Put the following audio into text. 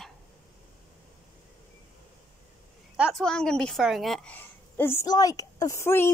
That's where I'm going to be throwing it. There's like a 3